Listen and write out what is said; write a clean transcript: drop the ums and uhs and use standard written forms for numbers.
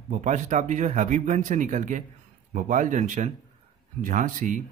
भोपाल शताब्दी जो है हबीबगंज से निकल के भोपाल जंक्शन, झांसी,